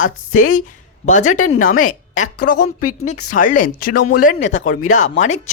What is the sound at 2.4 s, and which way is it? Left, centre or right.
Speech, left.